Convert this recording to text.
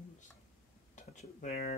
Just touch it there.